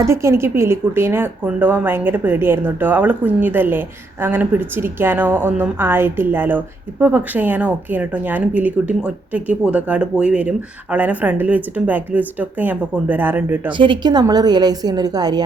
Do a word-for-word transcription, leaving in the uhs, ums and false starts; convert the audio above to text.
ആദ്യമൊക്കെ എനിക്ക് പീലിക്കുട്ടീനെ കൊണ്ടുപോകാൻ ഭയങ്കര പേടിയായിരുന്നു കേട്ടോ. അവൾ കുഞ്ഞിതല്ലേ, അങ്ങനെ പിടിച്ചിരിക്കാനോ ഒന്നും ആയിട്ടില്ലല്ലോ. ഇപ്പോൾ പക്ഷേ ഞാൻ ഓക്കെയാണ് കേട്ടോ. ഞാനും പീലിക്കുട്ടിയും ഒറ്റയ്ക്ക് പൂതക്കാട് പോയി വരും. അവളെന്നെ ഫ്രണ്ടിൽ വെച്ചിട്ടും ബാക്കിൽ വെച്ചിട്ടൊക്കെ ഞാൻ ഇപ്പോൾ കൊണ്ടുവരാറുണ്ട് കേട്ടോ. ശരിക്കും നമ്മൾ റിയലൈസ് ചെയ്യുന്ന ഒരു കാര്യമാണ്.